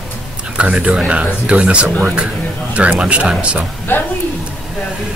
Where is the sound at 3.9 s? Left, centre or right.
Left.